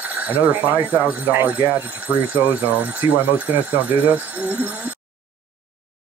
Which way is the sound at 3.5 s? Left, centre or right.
Right.